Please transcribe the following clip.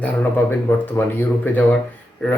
ধারণা পাবেন বর্তমান ইউরোপে যাওয়ার।